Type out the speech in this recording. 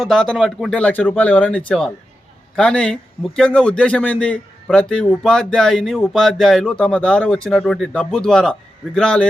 దాతను పట్టుకుంటే 1,00,000 రూపాయలు ఎవరైనా ఇచ్చేవాళ్ళు. కానీ ముఖ్యంగా ఉద్దేశం ఏంది? ప్రతి ఉపాధ్యాయుని ఉపాధ్యాయులు తమ ద్వారా వచ్చినటువంటి డబ్బు ద్వారా విగ్రహాలు.